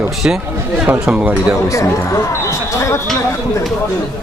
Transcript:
역시 수원천무가 리드하고 있습니다.